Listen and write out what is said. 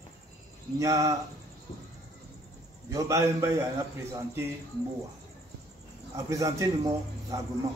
Nya biɔ ba mba ya na présenter mboa. A présenter ni mɔ vaguement.